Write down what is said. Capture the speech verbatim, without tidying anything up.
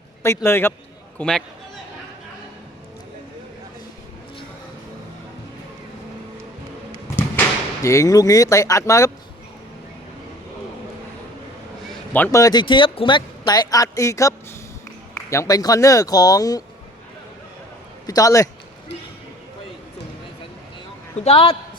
ติดเลยครับครูแม็ก ยิงลูกนี้เตะอัดมาครับ บอลเปิดอีกทีครับครูแม็กเตะอัดอีกครับ ยังเป็น corner ของ พี่จอร์ดเลย คุณจอร์ด